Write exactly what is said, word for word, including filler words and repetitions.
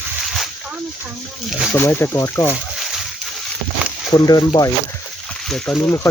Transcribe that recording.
สมัยแต่ก่อนก็ คนเดินบ่อย แต่ตอนนี้ไม่ค่อย